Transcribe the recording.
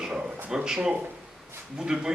Держави. Бо якщо буде по